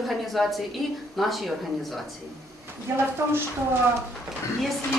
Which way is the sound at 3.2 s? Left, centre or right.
Right.